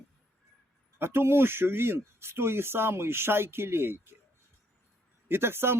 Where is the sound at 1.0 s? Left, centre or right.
Right.